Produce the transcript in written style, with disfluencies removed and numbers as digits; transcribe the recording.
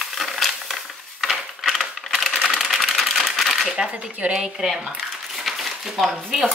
Και κάθεται και ωραία η κρέμα. Λοιπόν, δύο